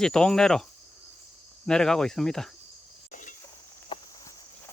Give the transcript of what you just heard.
동네로 내려가고 있습니다.